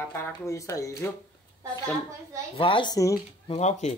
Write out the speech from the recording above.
Vai parar com isso aí, viu? Vai parar com isso aí? Vai sim. Não vai o quê?